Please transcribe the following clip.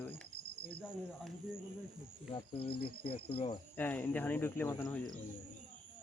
রাত্রে বৃষ্টি একটু। হ্যাঁ, ইন্ডিয়া হানি ঢুকলে মতন হয়ে যাবে।